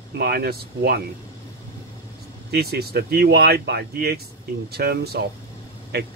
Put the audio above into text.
minus 1. This is the dy by dx in terms of x.